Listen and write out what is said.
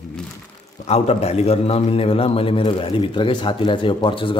Out of valley गर्न नमिल्ने बेला मैले मेरो भ्यालीभित्रकै साथीलाई चाहिँ यो पर्चेस।